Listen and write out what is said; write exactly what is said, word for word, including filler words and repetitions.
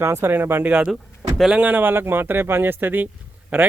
Transfer అయిన బండి కాదు. తెలంగాణ వాళ్ళకి మాత్రమే పనిచేస్తుంది. రైట్.